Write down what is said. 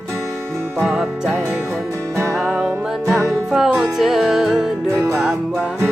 ปลอบใจคนหนาวมานั่งเฝ้าเธอด้วยความหวัง